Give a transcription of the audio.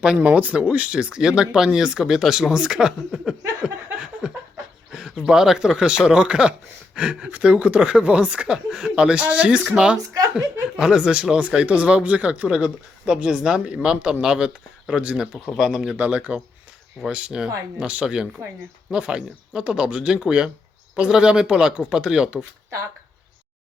Pani ma mocny uścisk, jednak pani jest kobieta śląska. W barach trochę szeroka, w tyłku trochę wąska, ale ścisk ma, ale ze Śląska. I to z Wałbrzycha, którego dobrze znam i mam tam nawet rodzinę pochowaną niedaleko właśnie Fajnie. na Szczawienku. Fajnie. No fajnie. No to dobrze, dziękuję. Pozdrawiamy Polaków, patriotów. Tak.